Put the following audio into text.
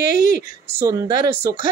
ही सुंदर सुखद।